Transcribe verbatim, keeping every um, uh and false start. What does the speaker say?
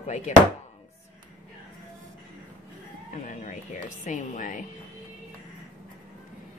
Like it belongs. And then right here, same way.